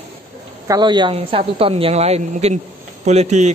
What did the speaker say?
Kalau yang 1 ton yang lain mungkin boleh di.